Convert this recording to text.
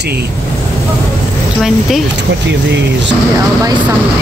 20? 20 of these. Yeah, I'll buy some.